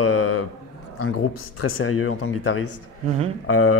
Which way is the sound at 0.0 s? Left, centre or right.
Left.